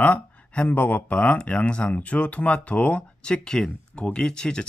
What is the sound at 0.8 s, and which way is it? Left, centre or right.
Speech, left.